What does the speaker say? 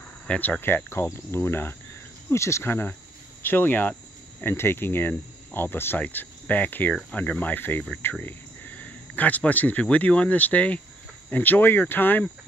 That's our cat called Luna, who's just kind of chilling out and taking in all the sights back here under my favorite tree. God's blessings be with you on this day. Enjoy your time.